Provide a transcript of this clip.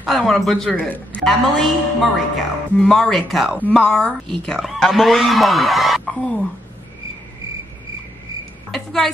I don't want to butcher it. Emily Mariko. Mariko. Mariko. Emily Mariko. Oh. If you guys